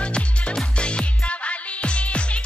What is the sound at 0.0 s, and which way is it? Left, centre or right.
Music, left.